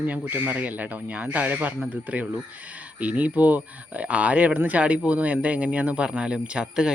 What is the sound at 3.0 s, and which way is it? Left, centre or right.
Speech, right.